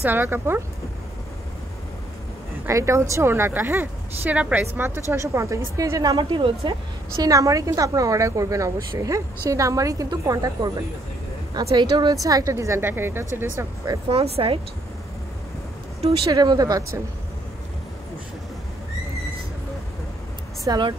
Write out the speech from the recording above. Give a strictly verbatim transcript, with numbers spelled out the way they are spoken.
সালোয়ার কাপড়, আর এটা হচ্ছে ওড়নাটা। হ্যাঁ, সেরা প্রাইস মাত্র ছয়শো পঞ্চাশ। স্ক্রিনে যে নাম্বারটি রয়েছে সেই নাম্বারে কিন্তু আপনারা অর্ডার করবেন অবশ্যই। হ্যাঁ, সেই নাম্বারেই কিন্তু কন্ট্যাক্ট করবেন। আচ্ছা, এটাও রয়েছে আরেকটা ডিজাইন, দেখেন এটা হচ্ছে ড্রেসটা front side two শেডের মধ্যে পাচ্ছেন। সালোয়ার।